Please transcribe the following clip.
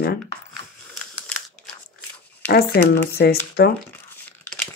Hacemos esto.